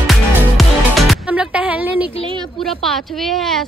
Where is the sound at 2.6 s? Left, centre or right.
Centre.